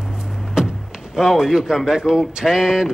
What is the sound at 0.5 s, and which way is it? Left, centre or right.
Speech, centre.